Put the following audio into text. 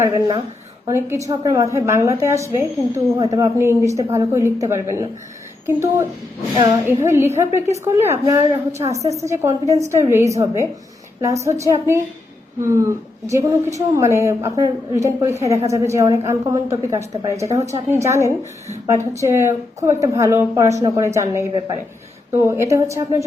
পারবেন না। অনেক কিছু আপনার মাথায় বাংলাতে আসবে, কিন্তু হয়তো আপনি ইংলিশতে ভালো করে লিখতে পারবেন না। কিন্তু এভাবে লেখার প্র্যাকটিস করলে আপনার হচ্ছে আস্তে আস্তে যে কনফিডেন্সটা রেজ হবে, প্লাস হচ্ছে আপনি যে কোনো কিছু, মানে আপনার রিটেন পরীক্ষায় দেখা যাবে যে অনেক আনকমন টপিক আসতে পারে, যেটা হচ্ছে আপনি জানেন, বাট হচ্ছে খুব একটা ভালো পড়াশোনা করে যান না এই ব্যাপারে। তো এটা হচ্ছে আপনার।